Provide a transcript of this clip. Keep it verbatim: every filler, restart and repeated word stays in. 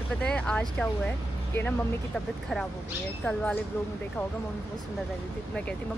पता है आज क्या हुआ है कि ना मम्मी की तबीयत ख़राब हो गई है। कल वाले व्लॉग में देखा होगा मम्मी बहुत सुंदर लग रही थी। मैं कहती।